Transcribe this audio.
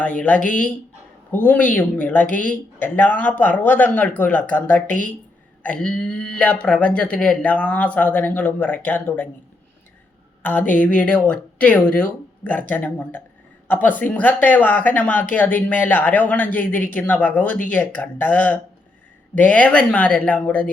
ഇളകി, ഭൂമിയും ഇളകി, എല്ലാ പർവ്വതങ്ങൾക്കും ഇളക്കം തട്ടി, എല്ലാ പ്രപഞ്ചത്തിലെ എല്ലാ സാധനങ്ങളും വിറയ്ക്കാൻ തുടങ്ങി ആ ദേവിയുടെ ഒറ്റയൊരു ഗർജനം കൊണ്ട്. അപ്പോൾ സിംഹത്തെ വാഹനമാക്കി അതിന്മേൽ ആരോഹണം ചെയ്തിരിക്കുന്ന ഭഗവതിയെ കണ്ട് ദേവന്മാരെല്ലാം കൂടെ.